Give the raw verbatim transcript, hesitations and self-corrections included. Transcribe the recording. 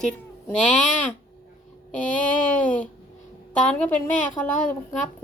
ชิดแน่ เอ๊ ตาลก็เป็นแม่เขาแล้วงับ